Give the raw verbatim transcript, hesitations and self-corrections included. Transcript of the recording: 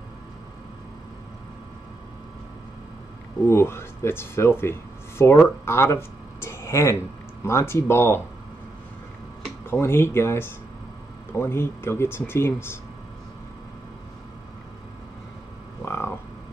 Ooh, that's filthy. Four out of ten. Montee Ball. Pulling heat, guys. Pulling heat. Go get some teams. Wow.